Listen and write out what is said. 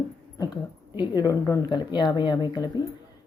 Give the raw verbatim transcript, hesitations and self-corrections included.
ఒక రెండు రెండు కలిపి యాభై యాభై కలిపి.